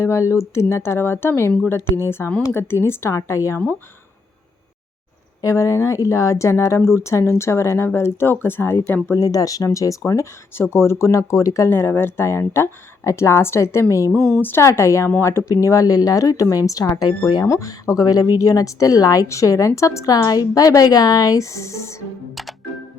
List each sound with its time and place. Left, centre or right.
0.0 s speech: left
5.4 s speech: left
9.0 s speech: left
10.0 s speech: left
11.7 s speech: left
14.1 s speech: centre
14.6 s speech: left
15.6 s speech: left
17.4 s speech: left
20.5 s speech: left